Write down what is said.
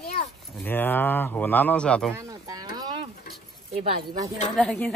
અલ્યા, હોનાનો છે આ તો. એ ભાગી ભાગી દાગીના.